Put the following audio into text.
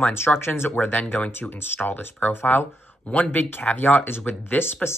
My instructions, we're then going to install this profile. One big caveat is with this specific